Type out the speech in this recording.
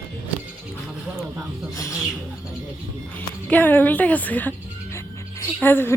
Camera উল্টে গেছে।